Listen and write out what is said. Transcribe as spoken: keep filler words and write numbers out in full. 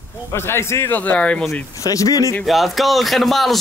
Waarschijnlijk zie je dat daar helemaal niet. Vergeet je bier niet. Ja, het kan ook geen normale.